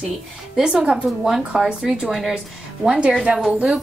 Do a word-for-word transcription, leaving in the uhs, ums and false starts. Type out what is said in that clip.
This one comes with one card, three joiners, one Daredevil, Luke,